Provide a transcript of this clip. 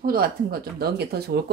포도 같은 거 좀 넣은 게 더 좋을 것.